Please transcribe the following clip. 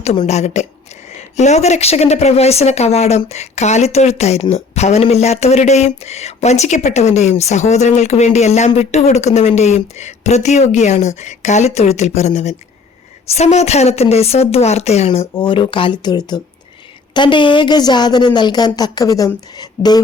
ഉണ്ടാകട്ടെ. ലോകരക്ഷകന്റെ പ്രവേശന കവാടം കാലിത്തൊഴുത്തായിരുന്നു. ഭവനമില്ലാത്തവരുടെയും വഞ്ചിക്കപ്പെട്ടവന്റെയും സഹോദരങ്ങൾക്ക് വേണ്ടി എല്ലാം വിട്ടുകൊടുക്കുന്നവന്റെയും പ്രതിയോഗിയാണ് കാലിത്തൊഴുത്തിൽ പിറന്നവൻ. സമാധാനത്തിന്റെ സദ്വാർത്തയാണ് ഓരോ കാലിത്തൊഴുത്തും. തന്റെ ഏകജാതനെ നൽകാൻ തക്കവിധം ദൈവം.